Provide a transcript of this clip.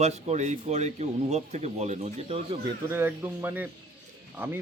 করে এই করে কেউ অনুভব থেকে বলে না, যেটা হচ্ছে ভেতরের একদম মানে আমি।